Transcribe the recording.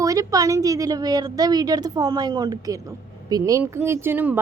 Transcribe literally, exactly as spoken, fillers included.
ഒരു പണിയും ചെയ്തില്ല, വെറുതെ വീഡിയോ എടുത്ത് ഫോം ആയി കൊണ്ടിരിക്കുകയായിരുന്നു. പിന്നെ എനിക്കും കിച്ചുവിനും.